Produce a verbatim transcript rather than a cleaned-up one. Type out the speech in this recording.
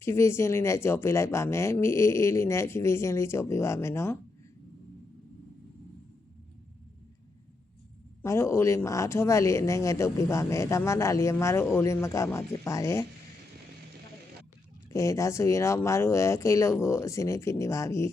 ဖြည်းဖြည်းချင်းလေးနဲ့ကြော်ပေးလိုက်ပါမယ်။မီအေးအေးလေးနဲ့ဖြည်းဖြည်းချင်းလေးကြော်ပေးပါမယ်နော်။မတို့အိုးလေးမှာထောပတ်လေးအနည်းငယ်တုပ်ပေးပါမယ်။ဒါမှသာလေးမတို့အိုးလေးမကမှာဖြစ်ပါတယ်။ကဲဒါဆိုရင်တော့မတို့ရဲ့ကိတ်လုပ်ဖို့အဆင်သင့်ဖြစ်နေပါပြီ။